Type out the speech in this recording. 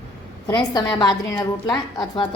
friends, તમે આ બાજરીના રોટલા અથવા તો